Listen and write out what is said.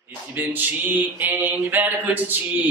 If you've been cheating, you better quit your cheating.